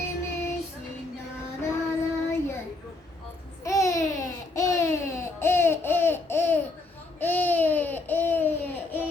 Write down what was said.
E E E E E E E.